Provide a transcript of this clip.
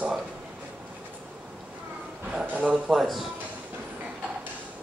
Another place.